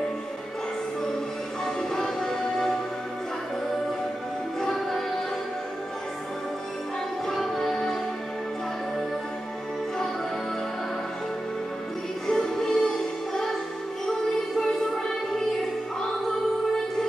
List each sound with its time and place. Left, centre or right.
1.8 s music: centre
4.6 s music: centre
7.2 s music: centre
12.3 s music: centre
14.6 s music: centre